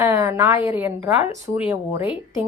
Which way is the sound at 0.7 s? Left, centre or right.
Centre.